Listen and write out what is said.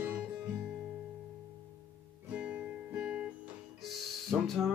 Sometimes.